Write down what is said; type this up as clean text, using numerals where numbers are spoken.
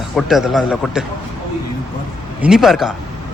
கொட்டு, அதெல்லாம் அதில் கொட்டு. இனிப்பா இருக்கா?